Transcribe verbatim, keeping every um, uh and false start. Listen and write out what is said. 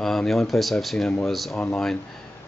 Um, the only place I've seen them was online.